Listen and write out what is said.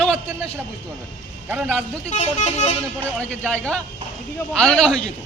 পারতেন না সেটা বুঝতে পারবেন, কারণ রাজনৈতিক পট পরিবর্তনের পরে অনেকের জায়গা আলাদা হয়ে যেত।